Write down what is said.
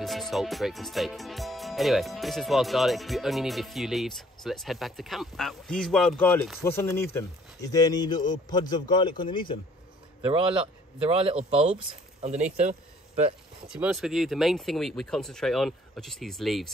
For salt, great for steak. Anyway, this is wild garlic. We only need a few leaves, so let's head back to camp. These wild garlics, what's underneath them? Is there any little pods of garlic underneath them? There are little bulbs underneath them, but to be honest with you, the main thing we concentrate on are just these leaves.